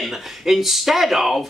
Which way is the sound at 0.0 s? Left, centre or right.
Centre.